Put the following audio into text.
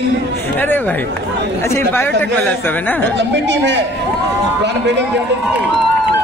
अरे भाई, अच्छा ये बायोटेक वाला सब है ना? बहुत लंबी टीम है plant breeding genetics की।